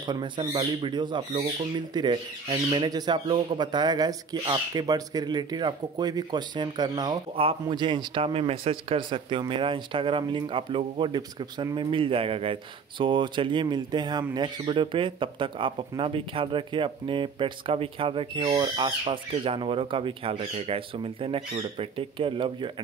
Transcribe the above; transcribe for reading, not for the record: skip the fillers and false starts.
Information वाली videos आप लोगों को मिलती रहे। एंड मैंने जैसे आप लोगों को बताया गाइस कि आपके बर्ड्स के रिलेटेड आपको कोई भी क्वेश्चन करना हो तो आप मुझे इंस्टा में मैसेज कर सकते हो। मेरा इंस्टाग्राम लिंक आप लोगों को डिस्क्रिप्शन में मिल जाएगा गाइस। सो चलिए मिलते हैं हम नेक्स्ट वीडियो पे। तब तक आप अपना भी ख्याल रखिए, अपने पेट्स का भी ख्याल रखिए और आसपास के जानवरों का भी ख्याल रखिए गाइस। सो मिलते हैं नेक्स्ट वीडियो पे। Take care, love you.